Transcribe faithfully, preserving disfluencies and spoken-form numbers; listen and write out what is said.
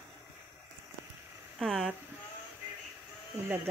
At ilagay.